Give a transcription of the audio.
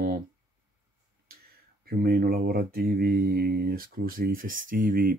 più o meno lavorativi, esclusi i festivi.